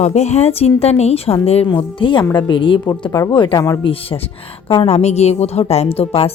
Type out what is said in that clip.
তবে হ্যাঁ, চিন্তা নেই, সন্ধ্যের মধ্যেই আমরা বেরিয়ে পড়তে পারবো, এটা আমার বিশ্বাস। কারণ আমি গিয়ে কোথাও টাইম তো পাস।